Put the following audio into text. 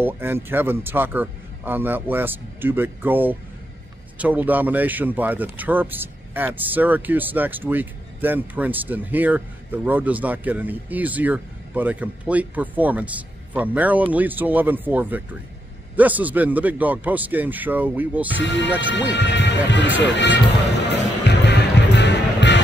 And Kevin Tucker on that last Dubick goal. Total domination by the Terps at Syracuse next week, then Princeton here. The road does not get any easier, but a complete performance from Maryland leads to an 11-4 victory. This has been the Big Dog Postgame Show. We will see you next week after the Syracuse.